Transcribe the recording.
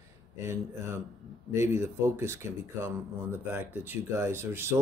And maybe the focus can become on the fact that you guys are so